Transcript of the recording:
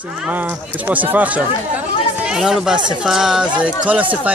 מה, יש פה אספה עכשיו. אנחנו באספה, כל אספה.